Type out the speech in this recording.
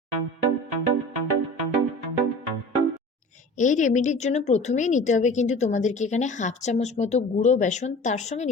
এই রেমেডির জন্য প্রথমেই নিতে হবে কিন্তু তোমাদেরকে এখানে হাফ চামচ মতো গুঁড়ো বেসন, তার সঙ্গে।